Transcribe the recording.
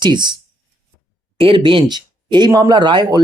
এর বেঞ্চ এই মামলার রায়।